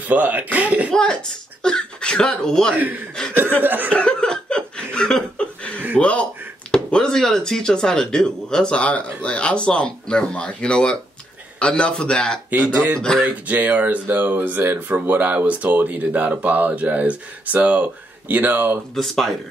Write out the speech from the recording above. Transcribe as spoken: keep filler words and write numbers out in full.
Fuck. Cut what? Cut what? Well, what is he gonna teach us how to do? That's I like. I saw him. Never mind. You know what? Enough of that. Enough He did of that. break J R's nose, and from what I was told, he did not apologize. So, you know. The spider.